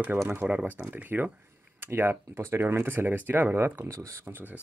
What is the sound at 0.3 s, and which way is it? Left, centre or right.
Speech, right.